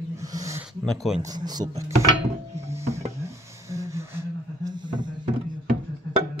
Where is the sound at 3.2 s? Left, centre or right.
Centre.